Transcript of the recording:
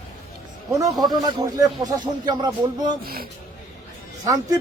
কোনো ঘটনা ঘটলে প্রশাসনকে আমরা বলবো শান্তি।